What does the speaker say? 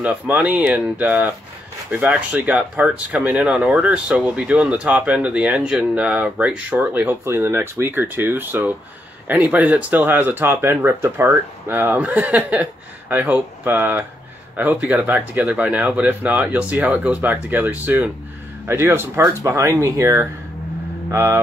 Enough money, and we've actually got parts coming in on order, so we'll be doing the top end of the engine right shortly, hopefully in the next week or two. So anybody that still has a top end ripped apart, I hope you got it back together by now, but if not, you'll see how it goes back together soon. I do have some parts behind me here.